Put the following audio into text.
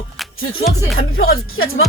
중학교 때 담배 펴가지고 키가 저만큼.